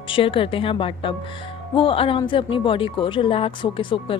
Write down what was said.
Share करते हैं bath tub. वो आराम से अपनी बॉडी को रिलैक्स होकर सोक कर।